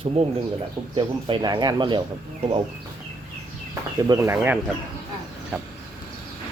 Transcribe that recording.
ชั่วโมงหนึ่งกันแหละผมแต่ผมไปหนางานมาแล้วครับ ผมเอา ไปเบิ่งหนางานครับ ครับ